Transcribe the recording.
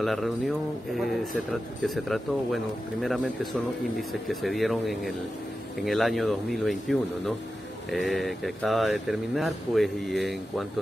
La reunión que se trató, bueno, primeramente son los índices que se dieron en el año 2021, ¿no? Que acaba de terminar, pues, y en cuanto